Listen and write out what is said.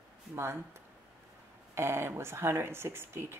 month, and it was $162.